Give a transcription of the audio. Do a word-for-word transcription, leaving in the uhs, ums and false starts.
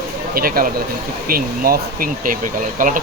এটা কালারটা দেখেন, একটু পিঙ্ক, মফ পিঙ্ক টাইপের কালার। কালারটা।